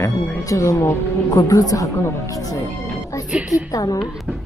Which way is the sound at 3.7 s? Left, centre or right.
Left.